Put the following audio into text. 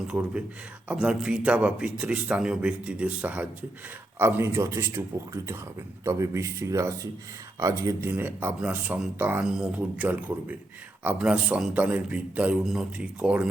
করবে। আপনার পিতা বা পিতৃস্থানীয় ব্যক্তিদের সাহায্যে আপনি যথেষ্ট উপকৃত হবেন। তবে বৃশ্চিক রাশি, আজকের দিনে আপনার সন্তান মুখ উজ্জ্বল করবে। আপনার সন্তানের বিদ্যায় উন্নতি, কর্মে।